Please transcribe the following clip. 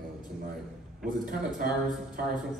Tonight. Was it kind of tiresome?